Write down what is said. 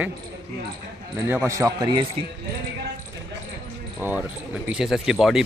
नलियों का शौक करिए इसकी। और मैं पीछे से इसकी बॉडी।